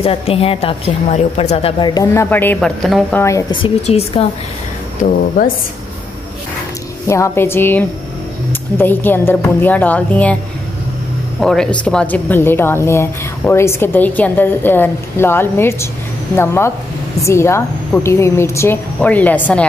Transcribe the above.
जाते हैं ताकि हमारे ऊपर ज़्यादा बर्डन ना पड़े बर्तनों का या किसी भी चीज़ का। तो बस यहाँ पे जी दही के अंदर बूंदियाँ डाल दी हैं और उसके बाद जी भल्ले डालने हैं। और इसके दही के अंदर लाल मिर्च, नमक, ज़ीरा, कुटी हुई मिर्चें और लहसुन।